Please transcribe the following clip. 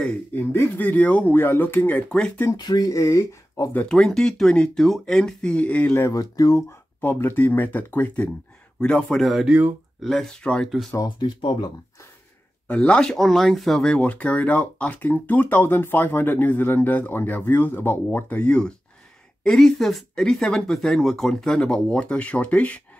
In this video, we are looking at question 3A of the 2022 NCEA Level 2 Probability Method question. Without further ado, let's try to solve this problem. A large online survey was carried out asking 2,500 New Zealanders on their views about water use. 87% were concerned about water shortage.